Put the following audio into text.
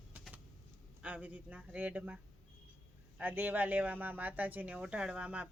આવી રીતના રેડમાં. આ દેવા લેવામાં, માતાજીને ઓઢાડવામાં.